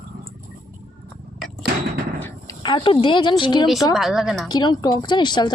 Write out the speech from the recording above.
আর একটু দে, জানিস কিরম টক, ভালো লাগে না। কিরম টক জানিস, চাল।